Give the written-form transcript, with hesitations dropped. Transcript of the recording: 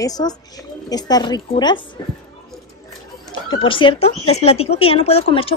Esos, estas ricuras. Que por cierto, les platico que ya no puedo comer chocolate.